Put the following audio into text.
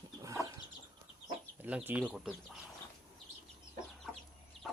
எல்லாம் கீழே கொட்டுது.